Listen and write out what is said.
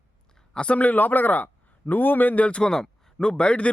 Assembly లోపలికి రా, నువ్వు మేము తెలుసుకుందాం. నువ్వు బయట.